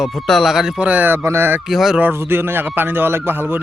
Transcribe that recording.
ভুট্টা লাগানোর পরে মানে কি হয়, রস যদি নাই আগে পানি দেওয়া লাগবে, হাল।